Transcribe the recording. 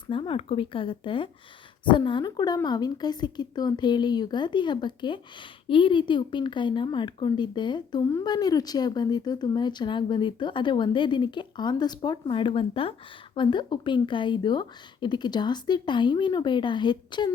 ಮಾಡ್ಕೋಬೇಕಾಗತ್ತೆ. ಸೊ ನಾನು ಕೂಡ ಮಾವಿನಕಾಯಿ ಸಿಕ್ಕಿತ್ತು ಅಂತ ಹೇಳಿ ಯುಗಾದಿ ಹಬ್ಬಕ್ಕೆ ಈ ರೀತಿ ಉಪ್ಪಿನಕಾಯಿನ ಮಾಡ್ಕೊಂಡಿದ್ದೆ. ತುಂಬಾ ರುಚಿಯಾಗಿ ಬಂದಿತ್ತು, ತುಂಬಾ ಚೆನ್ನಾಗಿ ಬಂದಿತ್ತು. ಆದರೆ ಒಂದೇ ದಿನಕ್ಕೆ on the spot ಮಾಡುವಂಥ ಒಂದು ಉಪ್ಪಿನಕಾಯಿ ಇದು. ಇದಕ್ಕೆ ಜಾಸ್ತಿ ಟೈಮೇನು ಬೇಡ, ಹೆಚ್ಚು.